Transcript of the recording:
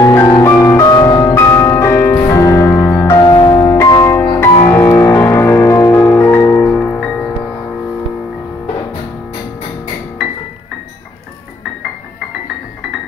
(no speech)